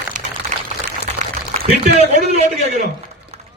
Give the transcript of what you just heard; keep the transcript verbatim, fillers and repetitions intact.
திட்டங்களை கொண்டு வந்து ஓட்டு கேட்கிறோம்.